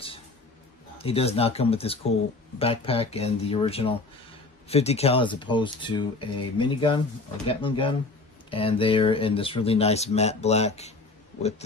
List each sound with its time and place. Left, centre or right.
0.9 s speech: centre